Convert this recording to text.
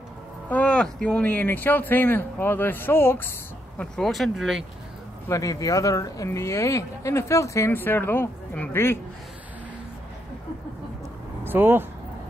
The only NHL team are the Sharks, unfortunately. Plenty of the other NBA, NFL teams here though, MLB. So,